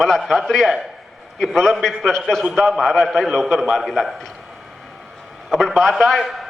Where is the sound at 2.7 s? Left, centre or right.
Centre.